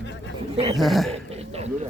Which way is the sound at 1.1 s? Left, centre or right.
Right.